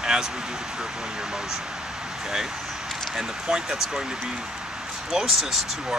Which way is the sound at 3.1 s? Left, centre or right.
Centre.